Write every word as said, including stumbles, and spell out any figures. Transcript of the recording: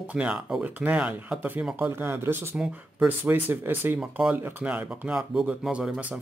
مقنع أو اقناعي. حتى في مقال كان هندرسه اسمه persuasive essay، مقال اقناعي، بقنعك بوجهة نظري مثلا.